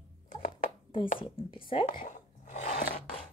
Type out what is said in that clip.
To jest jeden piesek.